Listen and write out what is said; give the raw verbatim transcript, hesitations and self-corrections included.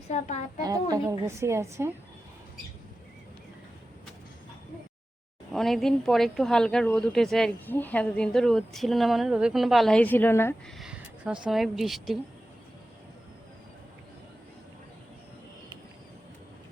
আর একটা খরগোশই আছে। অনেকদিন পরে একটু হালকা রোদ উঠেছে আর কি। এতদিন তো রোদ ছিল না, মানে রোদের কোনো বালাই ছিল না, সবসময় বৃষ্টি।